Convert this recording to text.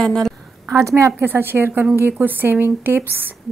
आज मैं आपके साथ शेयर करूंगी कुछ सेविंग टिप्स।